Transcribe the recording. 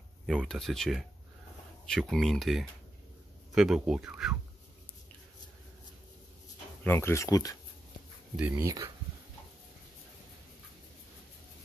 Ia uitați ce cu minte e. Fă bă cu ochiul. L-am crescut de mic.